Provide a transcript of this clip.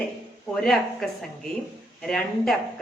ഒരക്ക സംഖ്യയും രണ്ടക്ക.